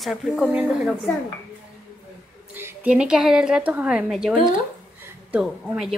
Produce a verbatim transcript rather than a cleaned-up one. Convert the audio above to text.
Estar comiéndoselo. Tiene que hacer el reto o me llevo el todo. O me llevo.